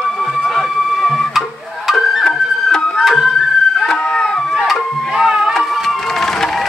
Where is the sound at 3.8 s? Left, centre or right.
Centre.